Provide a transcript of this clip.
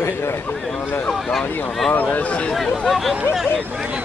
Yeah, all that, dog, he on all that shit.